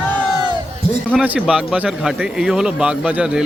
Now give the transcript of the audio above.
এখন আছি বাগবাজার ঘাটে। এই হলো বাগবাজার রেল।